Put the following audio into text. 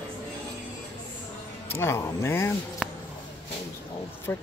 Oh man. Old frick.